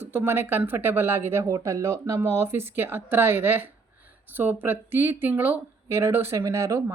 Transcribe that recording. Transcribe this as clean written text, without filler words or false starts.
ತುಂಬಾ ಕಂಫರ್ಟೇಬಲ್ ಆಗಿದೆ ಹೋಟೆಲ್ಲು. ನಮ್ಮ ಆಫೀಸ್ಗೆ ಹತ್ರ ಇದೆ. ಸೊ ಪ್ರತಿ ತಿಂಗಳು ಎರಡು ಸೆಮಿನಾರು.